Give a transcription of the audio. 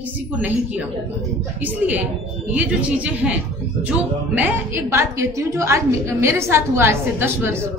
किसी को नहीं किया होगा। इसलिए ये जो चीज़ें हैं, जो मैं एक बात कहती हूँ, जो आज मेरे साथ हुआ आज से 10 वर्ष।